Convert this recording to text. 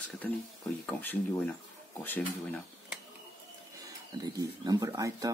ꯈꯛꯇꯅꯤ ꯑꯩꯈꯣꯏꯒꯤ ꯀꯥꯎꯟꯁꯤꯜꯒꯤ ꯑꯣꯏꯅ, ꯀꯣꯁꯦꯝꯒꯤ ꯑꯣꯏꯅ꯫ ꯑꯗꯒꯤ ꯅꯝꯕꯔ 8ꯇ।